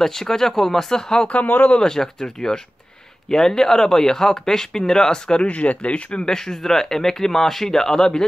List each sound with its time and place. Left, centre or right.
0.0 s speech: centre
1.4 s speech: left
1.8 s speech: centre
5.5 s speech: left
6.2 s speech: centre